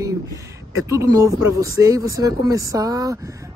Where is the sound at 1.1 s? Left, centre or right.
Centre.